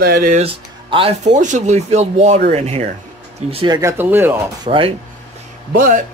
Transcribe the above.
That is, I forcibly filled water in here. You can see I got the lid off, right? But